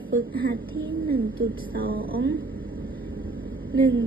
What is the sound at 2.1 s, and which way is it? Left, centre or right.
Music, right.